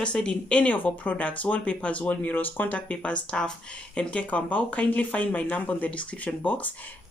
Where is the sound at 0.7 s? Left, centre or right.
Left.